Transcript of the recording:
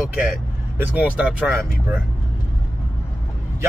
Hellcat is gonna stop trying me, bruh.